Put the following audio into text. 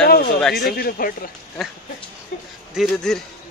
ଧୀରେ ଧୀରେ ଫଟ। ଧୀରେ ଧୀରେ।